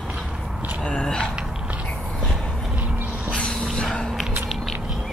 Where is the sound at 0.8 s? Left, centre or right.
Centre.